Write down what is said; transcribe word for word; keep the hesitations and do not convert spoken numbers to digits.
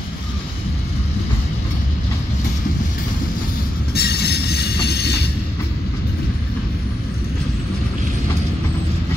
(no speech)